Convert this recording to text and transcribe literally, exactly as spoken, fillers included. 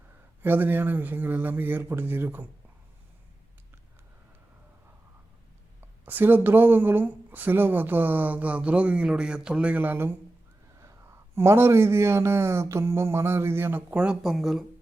வேதனையான விஷயங்கள் எல்லாமே ஏற்படுத்தி இருக்கும். சில துரோகங்களும் சில துரோகங்களுடைய தொல்லைகளாலும் மன ரீதியான துன்பம், மன ரீதியான குழப்பங்கள்.